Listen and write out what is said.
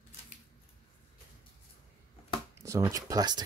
So much plastic.